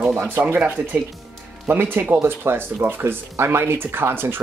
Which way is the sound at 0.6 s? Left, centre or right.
Right.